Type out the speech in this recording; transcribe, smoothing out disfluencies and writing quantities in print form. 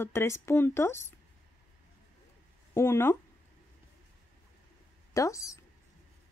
Tres puntos, 1, 2.